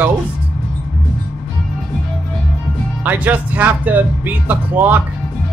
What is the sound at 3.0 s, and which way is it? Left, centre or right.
Speech, right.